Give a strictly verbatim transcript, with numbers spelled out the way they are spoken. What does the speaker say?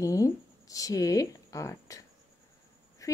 तीन छः आठ। फिर।